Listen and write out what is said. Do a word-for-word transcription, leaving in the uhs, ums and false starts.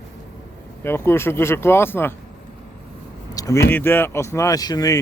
Я рахую, що дуже класно. Він йде оснащений.